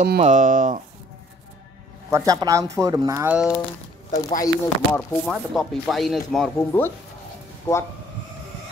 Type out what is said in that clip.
គាត់ចាប់ផ្ដើមធ្វើដំណើរទៅវាយនៅសមរភូមិហើយបន្ទាប់ពីវាយនៅសមរភូមិរួចគាត់។